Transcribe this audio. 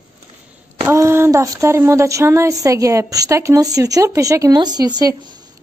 Дафтари мо да чанд навистаге? Пуштаки мо 34, пешаки мо 33.